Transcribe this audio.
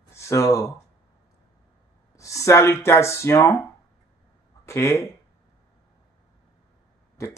So, salutation, okay. The